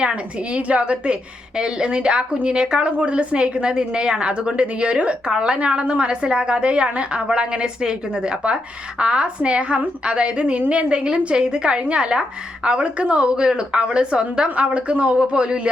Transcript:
ഈ ലോകത്ത് നിന്റെ ആ കുഞ്ഞിനേക്കാളും കൂടുതൽ സ്നേഹിക്കുന്നത് നിന്നെയാണ്. അതുകൊണ്ട് നീ ഒരു കള്ളനാണെന്ന് മനസ്സിലാകാതെയാണ് അവൾ അങ്ങനെ സ്നേഹിക്കുന്നത്. അപ്പൊ ആ സ്നേഹം, അതായത് നിന്നെ എന്തെങ്കിലും ചെയ്ത് കഴിഞ്ഞാലാ അവൾക്ക് നോവുകയുള്ളൂ. അവള് സ്വന്തം അവൾക്ക് നോവുക പോലും ഇല്ല.